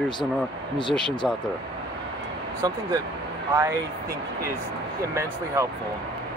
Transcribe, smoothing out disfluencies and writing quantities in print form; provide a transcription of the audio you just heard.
And our musicians out there? Something that I think is immensely helpful.